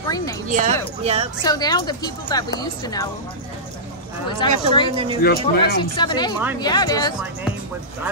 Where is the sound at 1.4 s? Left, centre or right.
Centre.